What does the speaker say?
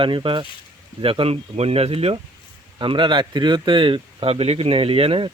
পানি যখন বন্যা ছিল, আমরা রাত্রিতে পাবলিক নেলিয়ে।